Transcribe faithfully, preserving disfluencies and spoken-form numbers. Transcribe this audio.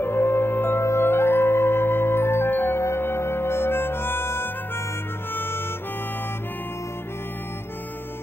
(no speech)